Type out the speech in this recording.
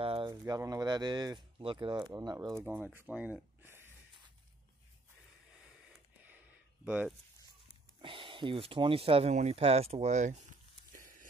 If y'all don't know what that is, look it up. I'm not really going to explain it. But he was 27 when he passed away.